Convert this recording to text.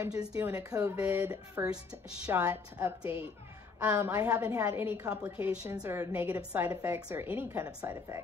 I'm just doing a COVID first shot update. I haven't had any complications or negative side effects or any kind of side effects.